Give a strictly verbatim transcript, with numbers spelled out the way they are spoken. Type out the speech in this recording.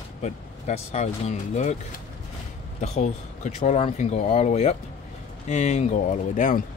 But that's how it's gonna look. The whole control arm can go all the way up and go all the way down.